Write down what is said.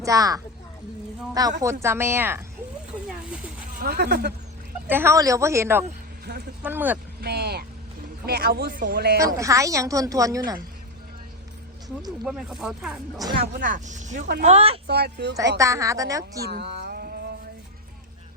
จ้า เต้าโพดจ้าแม่ แต่เฮาเหลียวบ่เห็นดอก มันมืด แม่ แม่อาวุโสแล้ว เพิ่นขายอหยังทวนๆอยู่นั่น รู้ถูกว่าแม่นเขาเผาถ่าน พุ่นน่ะพุ่นน่ะมีคนมาซอยถือ สายตาหาแต่แนวกิน